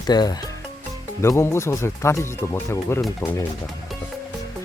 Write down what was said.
때 너무 무서워서 다니지도 못하고 그런 동네입니다.